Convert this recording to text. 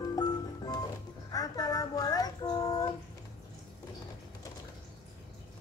Assalamualaikum.